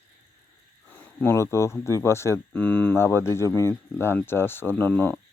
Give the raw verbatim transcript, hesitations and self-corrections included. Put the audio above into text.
মূলত দুই পাশে আবাদি জমি, ধান চাষ, অন্যান্য।